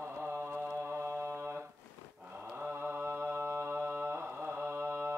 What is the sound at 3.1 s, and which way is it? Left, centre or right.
Mantra, right.